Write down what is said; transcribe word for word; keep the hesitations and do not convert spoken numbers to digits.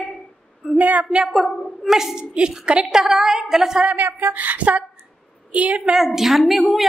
मैं अपने आप को, मैं ये करेक्ट आ रहा है, गलत आ रहा है, मैं आपका साथ ये मैं ध्यान में हूँ।